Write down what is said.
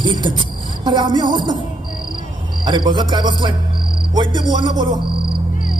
एकच. अरे आम्ही आहोत ना. अरे बघत काय बसलाय? वैद्य बुवांना बोलवा.